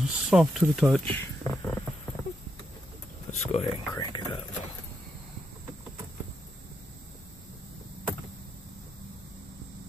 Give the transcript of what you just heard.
Soft to the touch. Let's go ahead and crank it up.